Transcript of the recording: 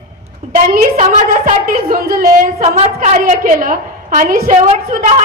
त्यांनी समाजासाठी झुंजले, समाजकार्य केलं आणि शेवट सुद्धा.